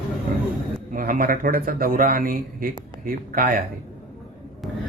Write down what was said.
मग हा मराठवाड्याचा दौरा आणि हे हे काय आहे?